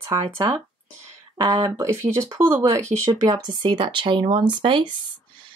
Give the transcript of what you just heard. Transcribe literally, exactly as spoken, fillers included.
tighter. Um, but if you just pull the work, you should be able to see that chain one space.